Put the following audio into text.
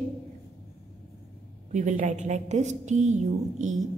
We will write like this, Tuesday.